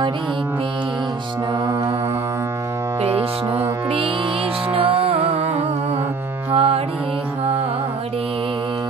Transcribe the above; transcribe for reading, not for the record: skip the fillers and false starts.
Hare Krishna Krishna Krishna Hare Hare.